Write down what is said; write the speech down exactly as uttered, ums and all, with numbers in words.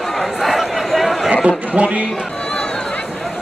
Number twenty.